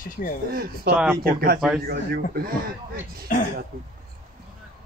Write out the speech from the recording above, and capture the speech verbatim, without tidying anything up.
Się śmiejemy. Z Czaja poker face. Chodził.